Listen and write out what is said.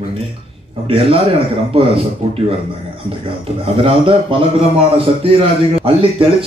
பண்ணி அப்படி எல்லாரும் எனக்கு ரொம்ப சப்போர்ட்டிவா இருந்தாங்க அந்த காலத்துல. அதனால்தான் பல விதமான சத்யராஜுகள் அள்ளி தெளிச்சு.